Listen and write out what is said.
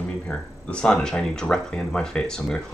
Here. The sun is shining directly into my face, so I'm going to